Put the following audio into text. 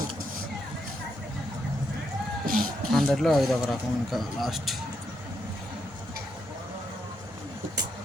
100లో ఇది ఒక రకం. ఇంకా లాస్ట్.